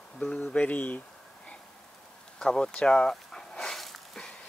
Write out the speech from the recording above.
ブルーベリー、かぼちゃ。